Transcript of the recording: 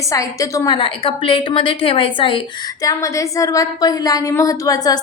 साहित्य तुम्हाला एका प्लेटमध्ये ठेवायचं आहे. त्यामध्ये सर्वात पहिलं आणि महत्त्वाचं.